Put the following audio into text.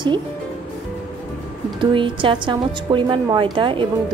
2 চা চামচ পরিমাণ ময়দা এবং